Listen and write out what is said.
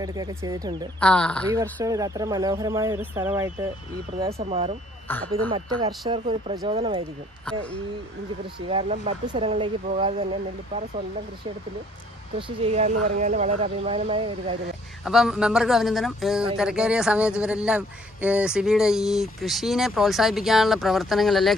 എടുക്കുകയൊക്കെ ചെയ്തിട്ടുണ്ട്. ഈ വർഷം ഇത് അത്ര മനോഹരമായ ഒരു സ്ഥലമായിട്ട് ഈ പ്രദേശം മാറും. അപ്പോൾ ഇത് മറ്റ് കർഷകർക്ക് ഒരു പ്രചോദനമായിരിക്കും ഈ ഇഞ്ചി കൃഷി. കാരണം മറ്റു സ്ഥലങ്ങളിലേക്ക് പോകാതെ തന്നെ നെല്ലിപ്പാറ സ്വന്തം കൃഷിയിടത്തിൽ കൃഷി ചെയ്യുക എന്ന് പറഞ്ഞാൽ വളരെ അഭിമാനമായ ഒരു കാര്യമാണ്. അപ്പം മെമ്പർക്ക് അഭിനന്ദനം. തിരക്കേറിയ സമയത്ത് ഇവരെല്ലാം സിബിയുടെ ഈ കൃഷിനെ പ്രോത്സാഹിപ്പിക്കാനുള്ള പ്രവർത്തനങ്ങളല്ലേ.